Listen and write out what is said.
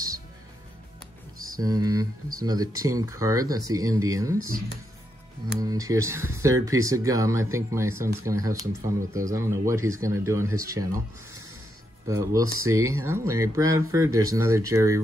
There's another team card. That's the Indians. And here's a third piece of gum. I think my son's going to have some fun with those. I don't know what he's going to do on his channel, but we'll see. Oh, Larry Bradford. There's another Jerry